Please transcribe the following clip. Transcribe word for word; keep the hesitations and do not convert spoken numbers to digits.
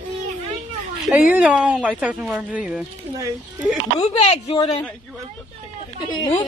And you know I don't like touching worms either. Move back, Jordan. Move.